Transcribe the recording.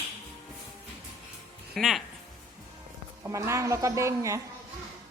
น่ะ เอามานั่งแล้วก็เด้งไง